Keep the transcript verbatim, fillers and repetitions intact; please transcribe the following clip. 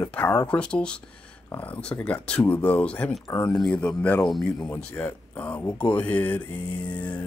Power crystals. Uh, looks like I got two of those. I haven't earned any of the metal mutant ones yet. Uh, we'll go ahead and